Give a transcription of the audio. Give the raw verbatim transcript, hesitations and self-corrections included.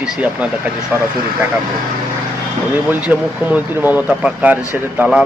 আপনাদের কাছে সরাসরি দেখাবো। উনি বলছে মুখ্যমন্ত্রী মমতা পাক্কা আরএসএসের দালাল।